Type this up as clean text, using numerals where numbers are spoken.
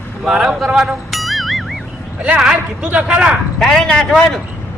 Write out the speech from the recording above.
મારે શું કરવાનું? એટલે હાલ કીધું તો ખરા. તારે નાચવાનું.